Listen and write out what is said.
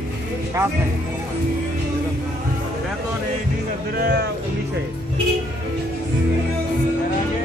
কাজ নাই। বেতন এই 2 মাস ধরে 19। এর আগে।